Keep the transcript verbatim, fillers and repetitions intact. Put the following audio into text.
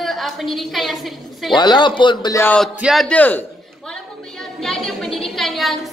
Uh, pendidikan yang sel- Walaupun beliau tiada. Walaupun beliau tiada pendidikan yang.